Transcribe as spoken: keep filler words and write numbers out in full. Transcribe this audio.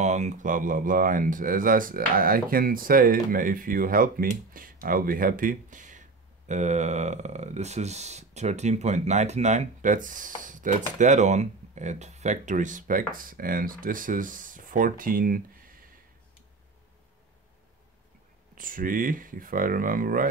Blah blah blah. And as I, I can say, if you help me, I'll be happy. Uh, this is thirteen point nine nine. That's that's dead on at factory specs, and this is fourteen three, if I remember right.